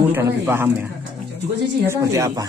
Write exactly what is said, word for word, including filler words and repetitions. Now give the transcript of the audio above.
Udah lebih paham ya seperti apa.